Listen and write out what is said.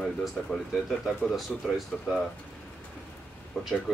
Imaju dosta kvalitete, tako da sutra isto ta očekujem.